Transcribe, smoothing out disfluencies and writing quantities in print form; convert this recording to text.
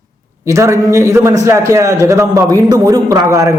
ഇത് മനസ്സിലാക്കിയ ജഗദംബ വീണ്ടും ഒരു പ്രാകാരം.